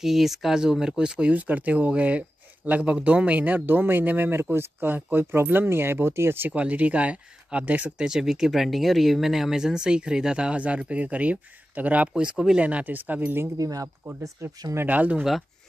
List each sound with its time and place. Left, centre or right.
0.0 s speech: centre; by 6.5 s right
6.5 s speech: right
8.0 s speech: centre; by 13.5 s right
14.2 s speech: right
14.9 s speech: right